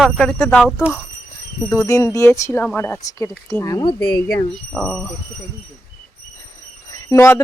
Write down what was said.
তরকারিতে দাও তো, দুদিন দিয়েছিলাম আর আজকের দিন। ও নদ।